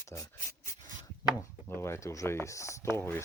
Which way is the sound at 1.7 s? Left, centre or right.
Left.